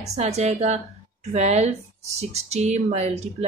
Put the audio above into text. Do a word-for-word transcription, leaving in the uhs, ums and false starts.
आ जाएगा twelve sixty multiply.